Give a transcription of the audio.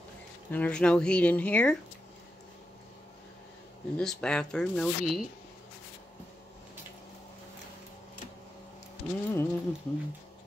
And there's no heat in here. In this bathroom, no heat.